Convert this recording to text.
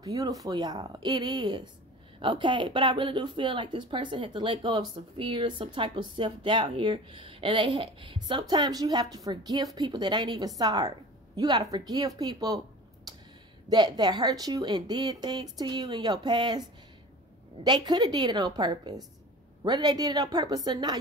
Beautiful, y'all. It is. Okay, but I really do feel like this person had to let go of some fear, some type of self-doubt here. And sometimes you have to forgive people that ain't even sorry. You got to forgive people that hurt you and did things to you in your past. They could have did it on purpose. Whether they did it on purpose or not,